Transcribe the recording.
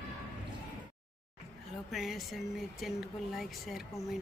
Hello friends, मेरे channel को like, share, comment.